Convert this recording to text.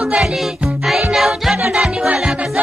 Kweli haina utoto ndani wala kasoro.